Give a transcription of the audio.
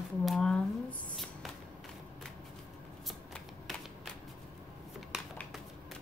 Wands.